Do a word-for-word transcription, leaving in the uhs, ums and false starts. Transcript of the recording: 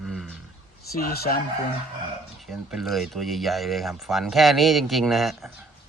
สี่สามศูนย์ เขียนไปเลยตัวใหญ่ๆเลยครับ ฝันแค่นี้จริง ๆ นะฮะ